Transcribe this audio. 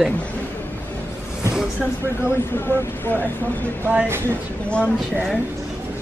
Well, since we're going to Warped Tour, I thought we'd buy each one chair.